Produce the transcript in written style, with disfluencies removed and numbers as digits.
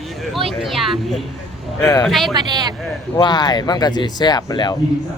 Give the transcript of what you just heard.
โอ้ยเกีย เออ ใส่ปลาแดก ว้ายมันก็สิแซ่บไปแล้ว